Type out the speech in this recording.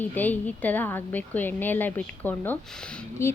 ಇದೆ. ಈ ಥರ ಆಗಬೇಕು, ಎಣ್ಣೆ ಎಲ್ಲ ಬಿಟ್ಕೊಂಡು. ಈ.